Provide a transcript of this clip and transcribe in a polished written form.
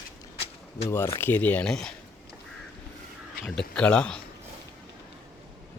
ഇത് വർക്ക് ഏരിയയാണ്. അടുക്കള.